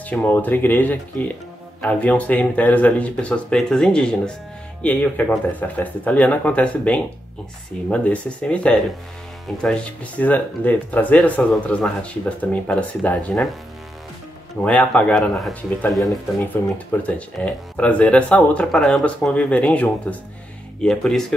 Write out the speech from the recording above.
Tinha uma outra igreja que havia uns cemitérios ali de pessoas pretas indígenas. E aí o que acontece? A festa italiana acontece bem em cima desse cemitério. Então a gente precisa trazer essas outras narrativas também para a cidade, né? Não é apagar a narrativa italiana, que também foi muito importante, é trazer essa outra para ambas conviverem juntas. E é por isso que